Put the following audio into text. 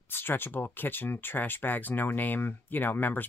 stretchable kitchen trash bags, no name, you know, Members